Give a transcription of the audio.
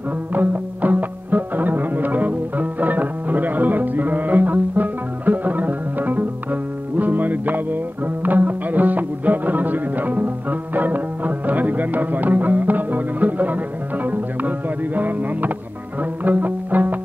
Mamadou Dabo, o da Allah tiga. Usmani Dabo, aro Siku Dabo, Useni Dabo. Haji Ganda Fadiga, a xo ne Modi Fadiga. Jango Fadiga, Mamadou Kamana.